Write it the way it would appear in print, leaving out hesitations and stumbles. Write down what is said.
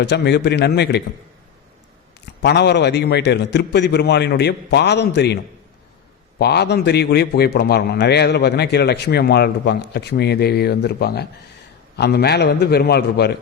வச்சா மிகப்பெரிய நன்மை கிடைக்கும். பணவரவு அதிகமாகிட்டே இருக்கும். திருப்பதி பெருமாளினுடைய பாதம் தெரியணும். பாதம் தெரியக்கூடிய புகைப்படமாக இருக்கணும். நிறையா இதில் பார்த்தீங்கன்னா கீழே லட்சுமி அம்மாள் இருப்பாங்க, லட்சுமி தேவி வந்து இருப்பாங்க. அந்த மேலே வந்து பெருமாள் இருப்பார்.